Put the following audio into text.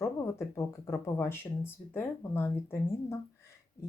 Пробувати, поки кропива ще не цвіте, вона вітамінна.